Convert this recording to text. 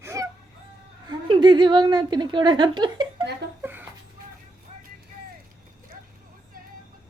दीदी बघ ना, तिने केवढं घातलं. दाखव.